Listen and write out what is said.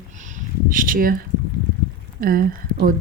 Ще.